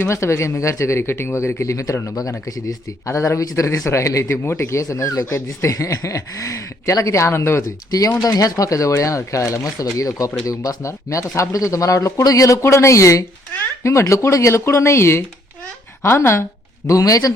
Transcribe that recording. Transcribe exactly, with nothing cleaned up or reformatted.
मस्त पैकी मी घरच्या घरी कटिंग वगैरे केली मित्रांनो. बघा ना कशी दिसते आता, जरा विचित्र दिसू राहिले ते, मोठे केस नसले कधी दिसते. त्याला किती आनंद होतोय. ते येऊन जाऊन ह्याच खोक्याजवळ येणार खेळायला. मस्त पैकी इथं कोपऱ्यात येऊन बसणार. मी आता सापडत होतो, मला वाटलं कुठं गेलं कुठं नाहीये. मी म्हटलं कुठं गेलं कुठं नाहीये. हा ना, भूमी यायचं.